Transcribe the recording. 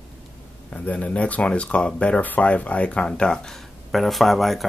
And then the next one is called Better Favicon Dock. Better Favicon